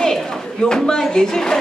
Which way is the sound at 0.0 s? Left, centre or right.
Centre.